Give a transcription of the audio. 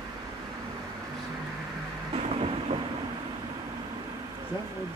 That was.